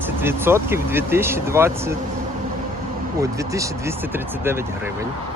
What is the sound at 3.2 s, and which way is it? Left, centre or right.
Speech, centre.